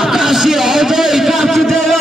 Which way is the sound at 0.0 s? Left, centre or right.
Centre.